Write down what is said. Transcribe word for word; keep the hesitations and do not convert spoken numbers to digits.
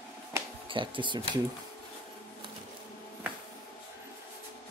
Cactus or two.